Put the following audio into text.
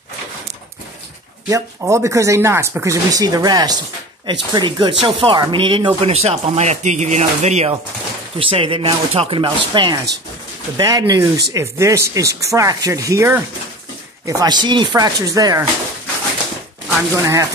Yep, all because they notched, because if we see the rest, it's pretty good so far. I mean, he didn't open this up. I might have to give you another video to say that now we're talking about spans. The bad news, if this is fractured here, if I see any fractures there, I'm going to have to